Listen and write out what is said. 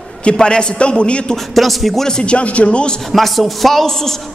Que parece tão bonito, transfigura-se de anjo de luz, mas são falsos.